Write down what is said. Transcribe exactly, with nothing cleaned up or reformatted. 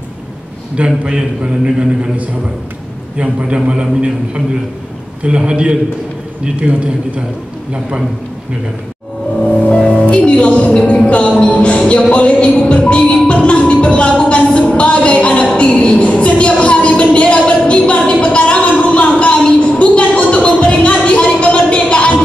Dan payah kepada negara-negara sahabat yang pada malam ini alhamdulillah telah hadir di tengah-tengah kita lapan negara. Inilah negeri kami yang oleh Ibu Pertiwi pernah diperlakukan sebagai anak tiri. Setiap hari bendera berkibar di pekarangan rumah kami bukan untuk memperingati hari kemerdekaan.